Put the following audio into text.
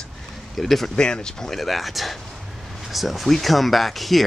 Get a different vantage point of that. So if we come back here,